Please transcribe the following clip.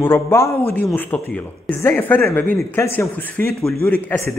مربعة ودي مستطيلة. إزاي افرق ما بين ال calcium phosphate وال uric acid؟